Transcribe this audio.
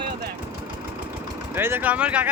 এই দেখো আমার কাকা।